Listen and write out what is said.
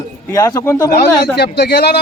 हे असं कोणतं बोलणं आहे आता? शब्द गेला ना.